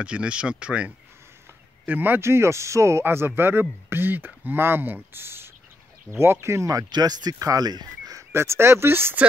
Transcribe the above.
Imagination train. Imagine your soul as a very big mammoth walking majestically, but every step.